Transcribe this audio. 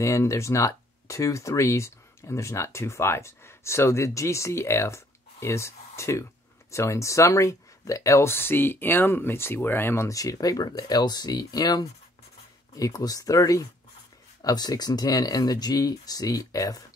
Then there's not 2 threes and there's not 2 fives. So the GCF is 2. So in summary, the LCM, let me see where I am on the sheet of paper. The LCM equals 30 of 6 and 10, and the GCF